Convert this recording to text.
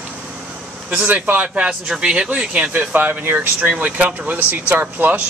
This is a 5-passenger vehicle. You can fit 5 in here extremely comfortably. The seats are plush.